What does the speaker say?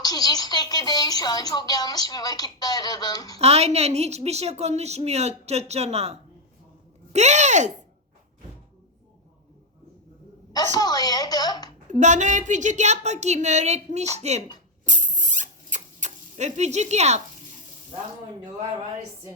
Hiç istekli değil şu an. Çok yanlış bir vakitte aradın. Aynen, hiçbir şey konuşmuyor çoçona. Kız! Öp halayı hadi öp. Bana öpücük yap bakayım, öğretmiştim. Öpücük yap. Ben duvar var.